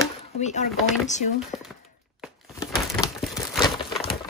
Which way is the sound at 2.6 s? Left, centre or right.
Centre.